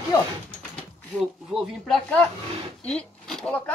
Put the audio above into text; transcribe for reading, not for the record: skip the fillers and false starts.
Aqui, ó. Vou vir pra cá e colocar.